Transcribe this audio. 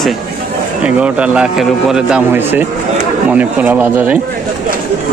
11টা লাখের উপরে দাম হয়েছে মণিপুরা বাজারে।